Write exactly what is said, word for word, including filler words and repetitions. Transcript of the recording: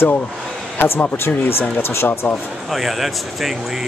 Still had some opportunities and got some shots off. Oh yeah, that's the thing. We.